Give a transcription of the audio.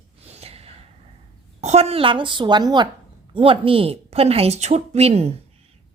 คนหลังสวนงวดนี้เพิ่นให้ชุดวิน